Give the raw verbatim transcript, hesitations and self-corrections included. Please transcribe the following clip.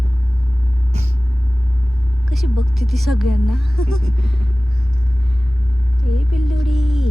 कशी बघते ती सगळ्यांना. ए पिल्लुडी.